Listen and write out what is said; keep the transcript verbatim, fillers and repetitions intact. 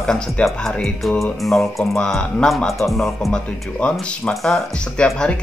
Setiap hari itu nol koma enam atau nol koma tujuh ons, maka setiap hari.